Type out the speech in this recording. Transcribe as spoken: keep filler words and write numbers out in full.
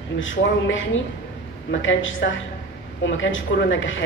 مشواره المهني ما كانش سهل وما كانش كله نجاحات.